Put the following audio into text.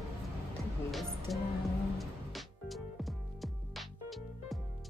Taking this down.